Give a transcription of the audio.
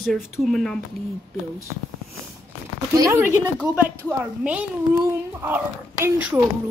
Deserve two Monopoly bills. Okay, now we're gonna go back to our main room, our intro room.